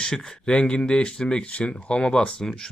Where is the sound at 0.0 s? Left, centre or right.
Centre.